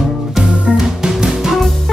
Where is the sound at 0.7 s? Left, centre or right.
Centre.